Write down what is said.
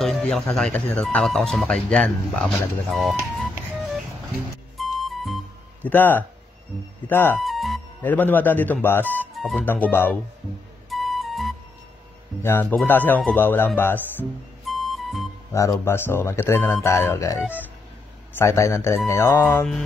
So hindi ako sasakay kasi natatakot ako sumakay dyan. Baka malaglag ako. Tita! Tita! Meron ba dumadaan ditong bus? Papuntang Cubao? Yan, pupunta kasi akong Cubao, walang bus. Wala raw bus, so magka-train na lang tayo, guys. Sakay tayo ng tren ngayon.